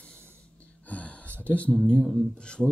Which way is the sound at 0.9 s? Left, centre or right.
Left.